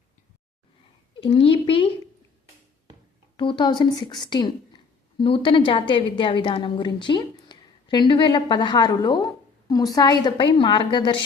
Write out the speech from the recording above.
NEP 2016 నూతన జాతీయ విద్యా విధానం గురించి 2016లో ముసాయిదాపై మార్గదర్శ.